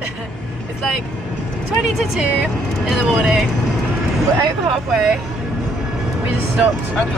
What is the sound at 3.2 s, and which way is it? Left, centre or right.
Speech, centre.